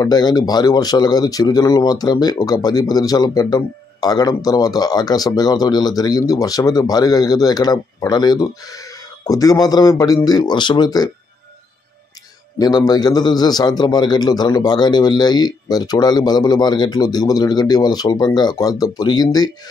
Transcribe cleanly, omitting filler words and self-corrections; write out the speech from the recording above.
పడ్డాయి కానీ భారీ వర్షాలు కాదు, చిరుజల్లులు మాత్రమే. ఒక 10-10 నిమిషాలు పెట్టడం, ఆగడం, తర్వాత ఆకాశం మేఘావృతం ఇలా జరిగింది. వర్షం అయితే భారీగా అయితే ఎక్కడ పడలేదు, కొద్దిగా మాత్రమే పడింది వర్షం అయితే. నేను మీకెంత తెలిసే సాయంత్రం మార్కెట్లో ధరలు బాగానే వెళ్ళాయి. మరి చూడాలి, మదనపల్లి మార్కెట్లో దిగుమతి రేటు కంటే ఇవాళ స్వల్పంగా కొంత పెరిగింది.